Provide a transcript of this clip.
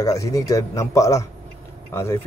Kat sini kita nampak lah. Saya.